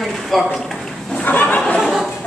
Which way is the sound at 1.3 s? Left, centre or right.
Left.